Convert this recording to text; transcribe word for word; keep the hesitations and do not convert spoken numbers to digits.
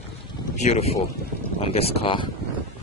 Beautiful on this car.